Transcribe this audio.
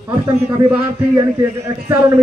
Off stump की काफी बाहर थी, यानी कि एक्स्ट्रा रन।